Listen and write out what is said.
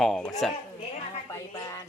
ว่าซั่น ไปบ้าน